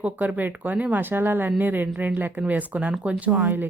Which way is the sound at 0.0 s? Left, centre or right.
Right.